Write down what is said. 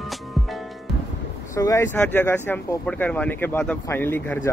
So guys हर जगह से हम पोपट करवाने के बाद अब फाइनली घर जा।